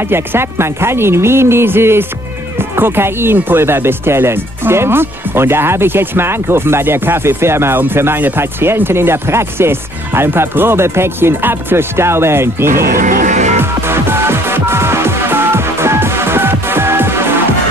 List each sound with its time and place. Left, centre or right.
0.1 s speech: right
13.6 s music: right